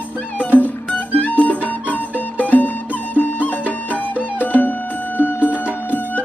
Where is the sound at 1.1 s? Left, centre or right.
Left.